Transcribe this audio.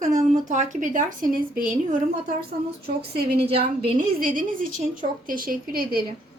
Kanalımı takip ederseniz, beğeni, yorum atarsanız çok sevineceğim. Beni izlediğiniz için çok teşekkür ederim.